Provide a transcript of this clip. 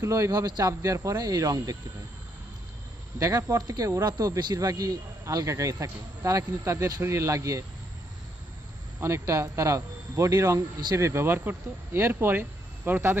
এইভাবে চাপ দেওয়ার পরে এই রং দেখতে পায়। দেখার পর থেকে ওরা তো বেশিরভাগই আলগা গায়ে থাকে, তারা কিন্তু তাদের শরীরে লাগিয়ে অনেকটা তারা বডি রং হিসেবে ব্যবহার করতো। এরপরে তাদের।